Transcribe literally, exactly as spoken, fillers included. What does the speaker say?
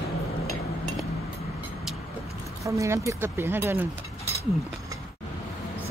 เขามีน้ำพริกกะปิให้ด้วยหนึ่ง อืม